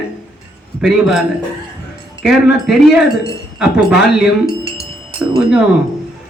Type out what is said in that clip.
பெரியவால கேரளா தெரியாது. அப்போ பால்யம் கொஞ்சம்.